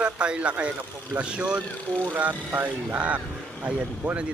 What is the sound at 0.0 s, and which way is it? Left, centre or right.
Speech, right.